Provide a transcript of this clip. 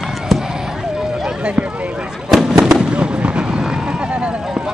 I hear babies crying.